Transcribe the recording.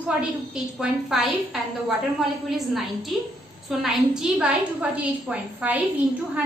248.5 and the water molecule is 90. So 90 by 248.5 into